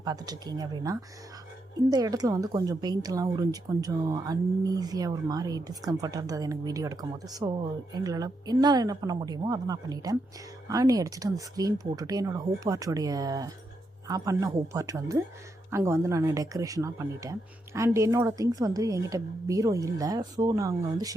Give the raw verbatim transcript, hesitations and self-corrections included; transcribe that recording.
பார்த்துட்ருக்கீங்க அப்படின்னா, இந்த இடத்துல வந்து கொஞ்சம் பெயிண்டெல்லாம் உறிஞ்சி கொஞ்சம் அன்ஈஸியாக ஒரு மாதிரி டிஸ்கம்ஃபர்ட்டாக இருந்தது எனக்கு வீடியோ எடுக்கும் போது. ஸோ எங்களால் என்னால் என்ன பண்ண முடியுமோ அதை நான் பண்ணிட்டேன். ஆணி அடிச்சுட்டு அந்த ஸ்க்ரீன் போட்டுட்டு என்னோடய ஹோப் ஆர்ட்டோடைய நான் பண்ண ஹோப் ஆர்ட் வந்து அங்கே வந்து நான் டெக்கரேஷனாக பண்ணிட்டேன். அண்ட் என்னோடய திங்ஸ் வந்து என்கிட்ட பீரோ இல்லை. ஸோ நாங்கள் வந்து.